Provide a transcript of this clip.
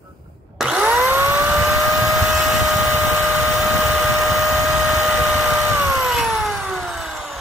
(no speech)